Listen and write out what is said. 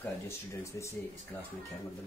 नमस्कार dear students, फिर से इस क्लास में खैर मकदम।